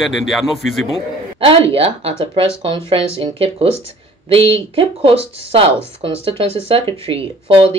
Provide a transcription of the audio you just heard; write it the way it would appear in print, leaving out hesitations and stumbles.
And they are not feasible. Earlier, at a press conference in Cape Coast, the Cape Coast South Constituency Secretary for the